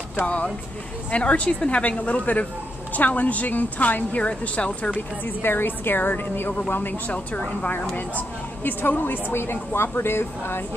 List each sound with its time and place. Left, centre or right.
1.1 s a woman's voice: left
5.2 s a woman's voice: left
7.1 s a woman's voice: left
8.6 s a woman's voice: left